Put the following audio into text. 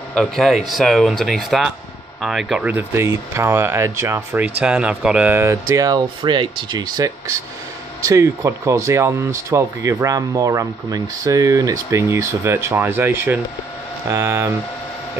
Okay, so underneath that, I got rid of the PowerEdge R310. I've got a DL380 G6, two quad-core Xeons, 12 gig of RAM, more RAM coming soon. It's being used for virtualization.